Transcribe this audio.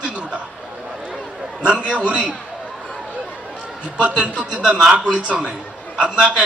ತಿಂದ್ಬಿಟ್ಟ. ನನ್ಗೆ ಉರಿ. 28 ತಿಂದ, 4 ಉಳಿಸವನೆ, 14.